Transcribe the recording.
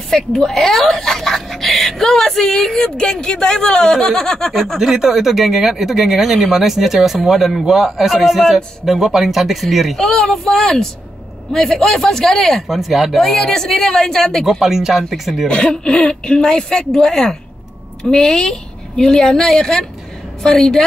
Fake 2L. Gue masih inget geng kita itu loh. Jadi itu geng-gengan yang dimana isinya cewek semua dan gua, sorry, isinya cewek, dan gua paling cantik sendiri. Lu sama Vans. My Fake. Oh ya, Vans gak ada ya? Vans gak ada. Oh iya, dia sendiri yang paling cantik. Gue paling cantik sendiri. My Fake 2L. Mei, Yuliana ya kan? Farida.